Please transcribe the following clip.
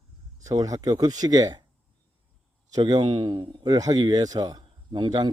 서울 학교 급식에 적용을 하기 위해서 농장.